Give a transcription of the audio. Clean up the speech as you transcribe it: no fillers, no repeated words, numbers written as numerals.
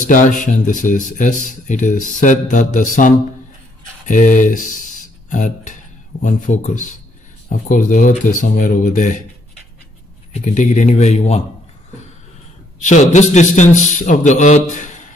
Dash and this is S. It is said that the sun is at one focus. Of course, the earth is somewhere over there. You can take it anywhere you want. So this distance of the earth